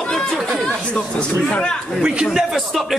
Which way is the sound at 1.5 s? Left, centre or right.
Centre.